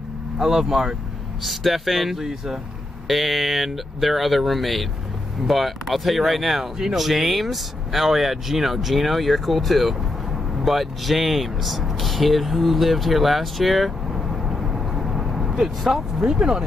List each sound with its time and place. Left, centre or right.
0.4 s speech: centre
16.3 s speech: centre